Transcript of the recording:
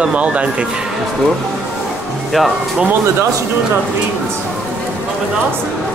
Helemaal, denk ik. Is het hoor? Ja, maar we moeten een dansje doen naar het regent. Gaan we dansen?